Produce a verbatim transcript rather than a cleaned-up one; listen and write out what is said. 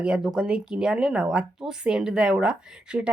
আর দোকান থেকে কিনে আনলে না এত সেন্ট দেয় ওরা, সেটা।